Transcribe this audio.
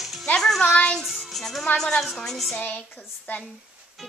Never mind. Never mind what I was going to say, because then